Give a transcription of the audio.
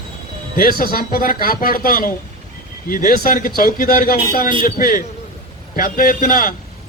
దేశ సంపదను కాపాడుతాను, ఈ దేశానికి చౌకీదారిగా ఉంటానని చెప్పి పెద్ద ఎత్తున.